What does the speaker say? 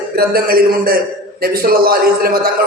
ഗ്രന്ഥങ്ങളിലുമുണ്ട്. നബി സല്ലല്ലാഹു അലൈഹി വസല്ലം തങ്ങൾ.